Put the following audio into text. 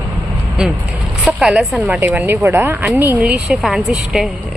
So colours అన్నమాట ఇవన్నీ కూడా అన్ని ఇంగ్లీష్ ఫ్యాన్సీ.